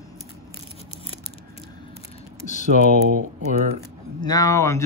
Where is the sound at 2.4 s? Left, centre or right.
Left.